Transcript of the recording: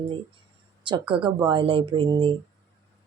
చక్కగా బాయిల్ అయిపోయింది.